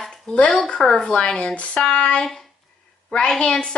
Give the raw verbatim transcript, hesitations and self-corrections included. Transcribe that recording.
Little curved line inside, right hand side.